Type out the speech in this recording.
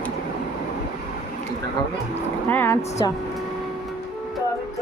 হ্যাঁ, আচ্ছা।